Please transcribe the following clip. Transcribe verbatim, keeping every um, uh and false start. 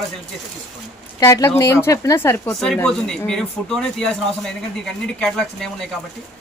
Select చేసి తీసుకోండి. Catalogue name చెప్పినా సరిపోతుంది. సరిపోతుంది. మీరు ఫోటోనే తీయాల్సిన అవసరం లేదు, ఎందుకంటే దీనికి అన్నిటి క్యాటలాగ్స్ నేమ్ ఉన్నాయి కాబట్టి.